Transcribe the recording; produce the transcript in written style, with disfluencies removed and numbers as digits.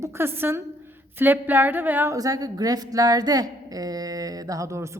Bu kasın flaplerde veya özellikle greftlerde daha doğrusu.